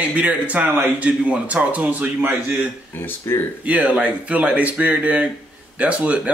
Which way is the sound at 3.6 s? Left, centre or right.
Right.